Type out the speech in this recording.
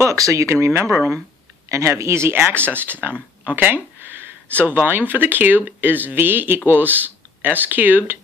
Book so you can remember them and have easy access to them, okay? So volume for the cube is V equals S cubed.